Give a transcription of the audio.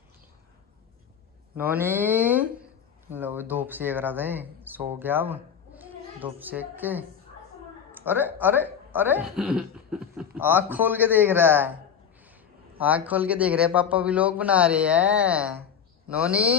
नोनी लो धूप सेक रहा था, सो गया अब धूप सेक के। अरे अरे अरे आँख खोल के देख रहा है, आँख खोल के देख रहा है, पापा भी लोग बना रहे हैं। नोनी।